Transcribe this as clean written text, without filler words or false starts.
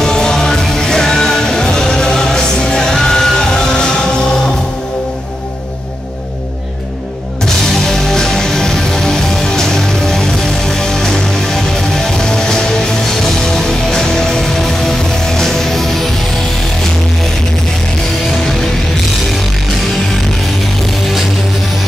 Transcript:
One can hurt us now.